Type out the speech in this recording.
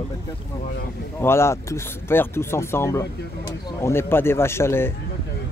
Voilà, tous faire tous ensemble. On n'est pas des vaches à lait.